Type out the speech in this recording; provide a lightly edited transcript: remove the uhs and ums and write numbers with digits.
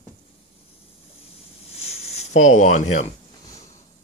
Fall on him.